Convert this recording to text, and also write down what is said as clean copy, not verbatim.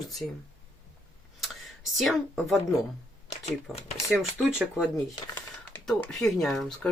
Ці 7 в одному. Типа, 7 штучок в одній. То фігня, я вам скажу.